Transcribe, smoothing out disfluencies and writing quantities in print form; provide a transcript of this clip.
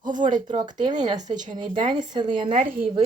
Говорить про активний насичений день, сили енергії.